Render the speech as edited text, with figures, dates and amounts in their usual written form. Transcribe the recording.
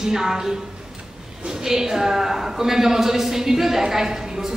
Originali e come abbiamo già visto in biblioteca è tipico.